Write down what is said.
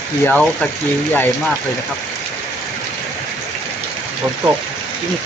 เขียวขจีใหญ่มากเลยนะครับ ฝนตกยิ่ง